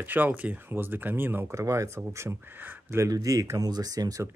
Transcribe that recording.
Качалки возле камина укрывается. В общем, для людей, кому за 70.